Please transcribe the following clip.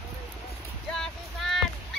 Jasisan.